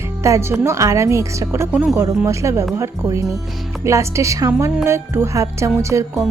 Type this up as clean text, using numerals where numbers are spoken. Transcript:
তার জন্য আর আমি এক্সট্রা করে কোনো গরম মশলা ব্যবহার করিনি। লাস্টে সামান্য একটু হাফ চামচের কম।